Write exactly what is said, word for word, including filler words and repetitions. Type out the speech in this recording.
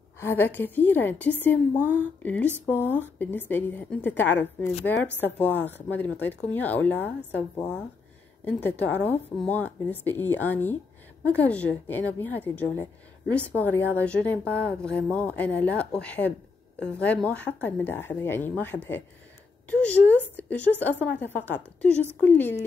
هذا كثيرا. Tu sais moi le sport، بالنسبة لي أنت تعرف من verbe savoir، ما أدري مطيتكم إياه أو لا. Savoir أنت تعرف، moi بالنسبة لي أني، ما قال je لأنه بنهاية الجملة. Le sport رياضة، je n'aime pas vraiment أنا لا أحب، vraiment حقا ما أحبها، يعني ما أحبها. Tout juste، juste أصلا معناتها فقط، tout juste كل اللي.